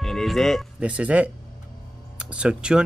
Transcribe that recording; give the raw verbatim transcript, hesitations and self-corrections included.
It is it. This is it. So two hundred.